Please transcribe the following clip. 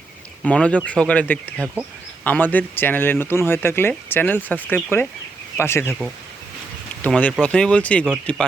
মনোযোগ সহকারে দেখতে থাকো। আমাদের চ্যানেলে নতুন হয়ে থাকলে চ্যানেল সাবস্ক্রাইব করে পাশে থাকো। তোমাদের প্রথমেই বলছি, এই ঘরটি।